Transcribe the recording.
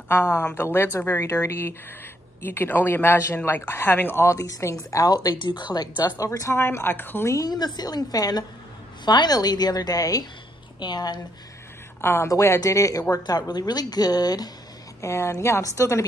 The lids are very dirty. You can only imagine like having all these things out. They do collect dust over time. I cleaned the ceiling fan finally the other day, and the way I did it, it worked out really, really good. And yeah, I'm still going to be